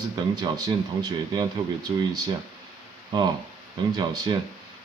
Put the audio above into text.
是等角线，同学一定要特别注意一下哦，等角线。